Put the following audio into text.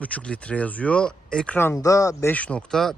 Litre yazıyor. Ekranda 5.